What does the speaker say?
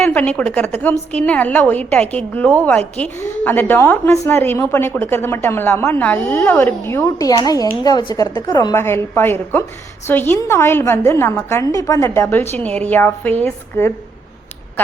பண்ணி கொடுக்கறதுக்கும், ஸ்கின்னை நல்லா ஒயிட்டாக்கி க்ளோவாக்கி அந்த டார்க்னஸ்லாம் ரிமூவ் பண்ணி கொடுக்கறது மட்டும் இல்லாமல் நல்ல ஒரு பியூட்டியான யங்காக வச்சுக்கிறதுக்கு ரொம்ப ஹெல்ப்பாக இருக்கும். ஸோ இந்த ஆயில் வந்து நம்ம கண்டிப்பாக அந்த டபுள் சின் ஏரியா, ஃபேஸ்க்கு.